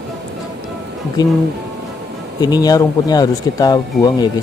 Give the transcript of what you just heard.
Mungkin ininya rumputnya harus kita buang ya guys.